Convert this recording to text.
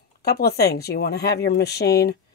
A couple of things. You want to have your machine